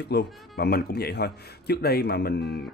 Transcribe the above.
Luôn. Mà mình cũng vậy thôi. Trước đây mà mình